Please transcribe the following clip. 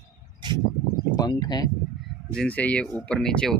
पंख हैं जिनसे ये ऊपर नीचे होते।